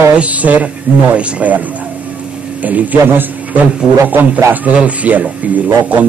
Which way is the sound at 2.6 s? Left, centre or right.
Right.